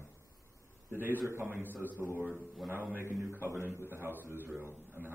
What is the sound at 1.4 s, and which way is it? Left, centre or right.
Speech, right.